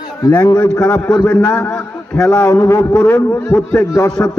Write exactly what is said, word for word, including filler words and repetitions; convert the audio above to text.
Language খারাপ করবেন না, খেলা অনুভব করুন। প্রত্যেক দর্শক।